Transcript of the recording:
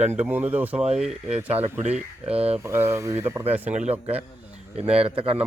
2-3 ദിവസമായി ചാലക്കുടി വിവിധ പ്രദേശങ്ങളിലൊക്കെ നേരത്തെ.